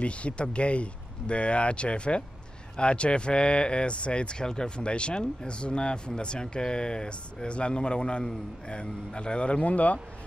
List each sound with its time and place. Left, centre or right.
0.0 s speech: left